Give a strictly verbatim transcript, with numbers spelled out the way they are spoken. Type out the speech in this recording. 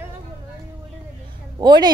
ওইটাই।